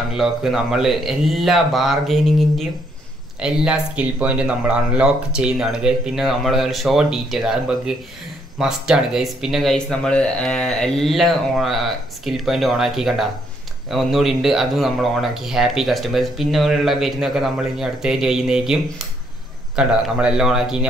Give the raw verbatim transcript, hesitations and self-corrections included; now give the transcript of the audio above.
Unlock നമ്മൾ എല്ലാ ബാർഗൈനിങ്ങിന്റെയും എല്ലാ സ്കിൽ പോയിൻറ്റും നമ്മൾ അൺലോക്ക് ചെയ്യുന്നതാണ് ഗൈസ്. പിന്നെ നമ്മൾ ഷോ ഡീറ്റെയിൽ, അത് നമുക്ക് മസ്റ്റാണ് ഗൈസ്. പിന്നെ ഗൈസ്, നമ്മൾ എല്ലാ സ്കിൽ പോയിൻറ്റ് ഓണാക്കി കണ്ട, ഒന്നുകൂടി ഉണ്ട്, അതും നമ്മൾ ഓണാക്കി. Happy customers. പിന്നെ ഉള്ള വരുന്നതൊക്കെ നമ്മൾ ഇനി അടുത്ത ചെയ്യുന്നേക്കും. കണ്ട, നമ്മളെല്ലാം ഓണാക്കി. ഇനി.